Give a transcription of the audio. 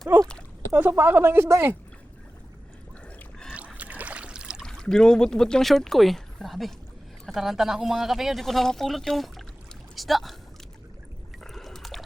Oh, nasa paa ka ng isda eh. Binubot-bot yung short ko eh. Grabe. Nataranta na ako mga kapengyo. Di ko na mapulot yung isda.